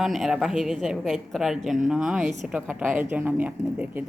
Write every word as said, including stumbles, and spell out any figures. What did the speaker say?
এরা বাহিরে যাইব ঈদ করার জন্য। এই ছোটোখাটো আয়োজন আমি আপনাদেরকে।